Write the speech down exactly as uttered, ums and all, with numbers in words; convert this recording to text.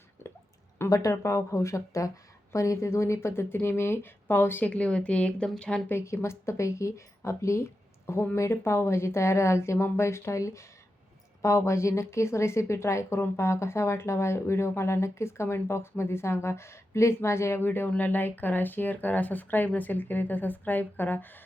Butter पाव खाऊ शकता. पण इथे दोन्ही पद्धतीने मी पाव शेकले होते. एकदम छानपैकी मस्तपैकी आपली होममेड पावभाजी तयार झाली. मुंबई स्टाईल पावभाजी नक्कीच रेसिपी ट्राय करून पहा. कसा वाटला व्हिडिओ मला नक्कीच कमेंट बॉक्समध्ये सांगा. प्लीज माझ्या या व्हिडिओला लाईक करा, शेअर करा, सबस्क्राईब नसेल केले तर सबस्क्राईब करा.